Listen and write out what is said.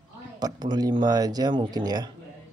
45 aja mungkin ya.